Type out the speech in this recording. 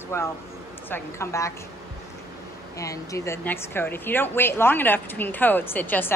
Well, so I can come back and do the next coat. If you don't wait long enough between coats, it just